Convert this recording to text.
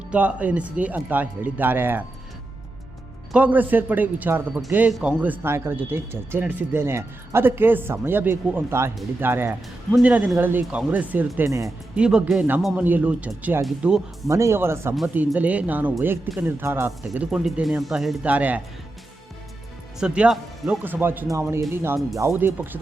ಎನಿಸಿದೆ ಅಂತ ಹೇಳಿದ್ದಾರೆ. ಕಾಂಗ್ರೆಸ್ ಸೇರ್ಪಡೆ ವಿಚಾರದ ಬಗ್ಗೆ ಕಾಂಗ್ರೆಸ್ ನಾಯಕರ ಜೊತೆ ಚರ್ಚೆ ನಡೆಸಿದ್ದೇನೆ, ಅದಕ್ಕೆ ಸಮಯ ಬೇಕು ಅಂತ ಹೇಳಿದ್ದಾರೆ. ಮುಂದಿನ ದಿನಗಳಲ್ಲಿ ಕಾಂಗ್ರೆಸ್ ಸೇರುತ್ತೇನೆ. ಈ ಬಗ್ಗೆ ನಮ್ಮ ಮನೆಯಲ್ಲೂ ಚರ್ಚೆಯಾಗಿದ್ದು, ಮನೆಯವರ ಸಮ್ಮತಿಯಿಂದಲೇ ನಾನು ವೈಯಕ್ತಿಕ ನಿರ್ಧಾರ ತೆಗೆದುಕೊಂಡಿದ್ದೇನೆ ಅಂತ ಹೇಳಿದ್ದಾರೆ. ಸದ್ಯ ಲೋಕಸಭಾ ಚುನಾವಣೆಯಲ್ಲಿ ನಾನು ಯಾವುದೇ ಪಕ್ಷದ